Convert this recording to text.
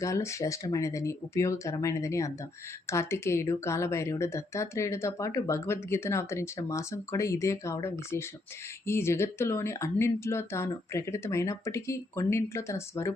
శ్రేష్టమైనదని, ఉపయోగకరమైనదని అర్థం. కార్తికేయుడు, కాలభైరవుడు, దత్తాత్రేయుడితో పాటు భగవద్గీతను అవతరించిన మాసం కూడా ఇదే కావడం విశేషం. ఈ జగత్తులోని అన్నింటిలో తాను ప్రకటితమైనప్పటికీ కొన్నింట్లో తన స్వరూప.